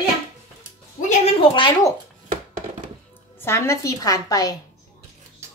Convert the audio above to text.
อุ้ยยายมันหกหลายลูก 3 นาทีผ่านไป